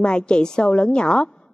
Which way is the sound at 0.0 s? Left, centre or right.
Centre.